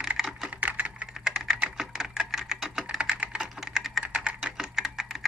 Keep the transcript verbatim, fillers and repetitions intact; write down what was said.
(no speech)